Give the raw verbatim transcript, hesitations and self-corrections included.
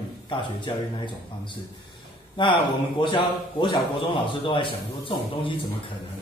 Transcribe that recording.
大学教育那一种方式。那我们国小、国小、国中老师都在想说，这种东西怎么可能？